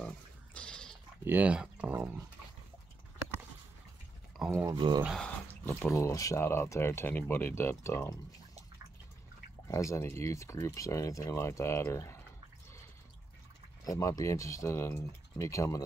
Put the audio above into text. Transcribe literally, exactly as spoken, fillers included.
Uh, yeah, um, I wanted to, to put a little shout out there to anybody that um, has any youth groups or anything like that, or that might be interested in me coming.